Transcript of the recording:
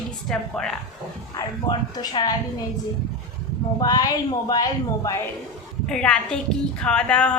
Disturb করা। আর বর তো সারাদিন এই যে mobile mobile mobile. রাতে কি খাওয়া দাওয়া।